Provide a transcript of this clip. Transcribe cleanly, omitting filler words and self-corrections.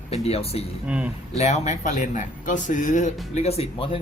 เป็น DLC อืม แล้วแม็กฟาเรนน่ะก็ซื้อลิขสิทธิ์ Mortal